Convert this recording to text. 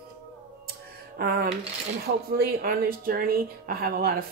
And hopefully on this journey, I'll have a lot of